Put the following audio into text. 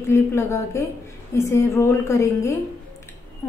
Clip लगा के इसे रोल करेंगे।